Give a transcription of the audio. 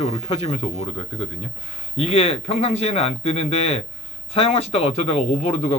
켜지면서 overload가 뜨거든요. 이게 평상시에는 안 뜨는데 사용하시다가 어쩌다가 overload가